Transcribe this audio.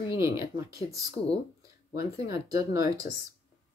Screening at my kids' school, one thing I did notice.